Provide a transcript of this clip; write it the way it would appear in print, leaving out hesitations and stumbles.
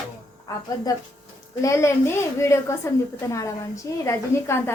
అబద్ధం లేలేండి, వీడియో కోసం తిప్పుతున్నాడు ఆ మనిషి. రజనీకాంత్.